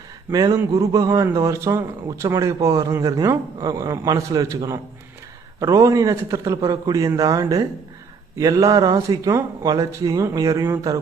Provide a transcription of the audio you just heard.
மேலும் குரு பகவான் இந்த வருஷம் உச்சமடைய போகிறதுங்கிறதையும் மனசில் வச்சுக்கணும். ரோகிணி நட்சத்திரத்தில் பிறக்கக்கூடிய இந்த ஆண்டு எல்லா ராசிக்கும் வளர்ச்சியையும் உயர்வையும் தர.